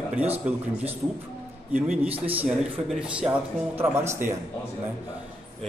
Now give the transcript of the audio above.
Preso pelo crime de estupro e no início desse ano ele foi beneficiado com o trabalho externo, né?